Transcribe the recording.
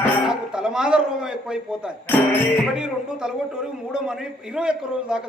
నాకు తలమాద రోగం ఎక్కువైపోతాది. 1 2 తలగొట్టు మూడో మని 21 రోజు దాకా.